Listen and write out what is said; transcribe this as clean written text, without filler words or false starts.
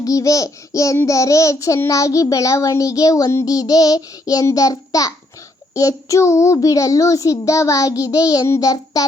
ಎಂದರೆ ಚೆನ್ನಾಗಿ ಬೆಳವಣಿಗೆ ಹೊಂದಿದೆ ಎಂದರ್ಥ. ಹೆಚ್ಚು ಹೂ ಬಿಡಲು ಸಿದ್ಧವಾಗಿದೆ ಎಂದರ್ಥ.